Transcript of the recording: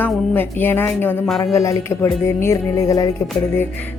உண்மை. ஏன்னா இங்கே வந்து மரங்கள் அழிக்கப்படுது, நீர்நிலைகள் அழிக்கப்படுது.